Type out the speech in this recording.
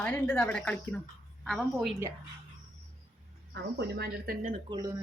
അവനുണ്ട് അവിടെ കളിക്കുന്നു. അവൻ പോയില്ല. അവൻ പൊന്നുമാന്റെ അടുത്ത് തന്നെ നിൽക്കുള്ളൂ.